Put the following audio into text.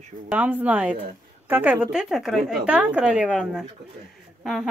Там знает. Да. Какая вот эта? Та королева Анна? Ага.